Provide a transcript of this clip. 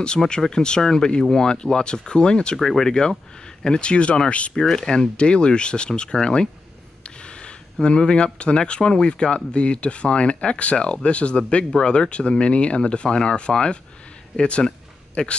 So much of a concern, but you want lots of cooling, it's a great way to go. And it's used on our Spirit and Deluge systems currently. And then moving up to the next one, we've got the Define XL. This is the big brother to the Mini and the Define R5. It's an